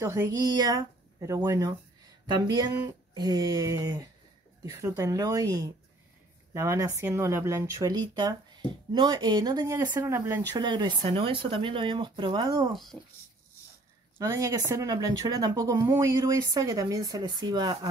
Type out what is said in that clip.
De guía, pero bueno, también disfrútenlo y la van haciendo la planchuelita. No, no tenía que ser una planchuela gruesa, ¿no? Eso también lo habíamos probado. Sí. No tenía que ser una planchuela tampoco muy gruesa, que también se les iba a